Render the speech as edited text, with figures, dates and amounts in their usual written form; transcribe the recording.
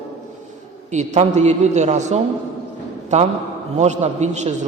І там, де є люди разом, там можна більше зробити.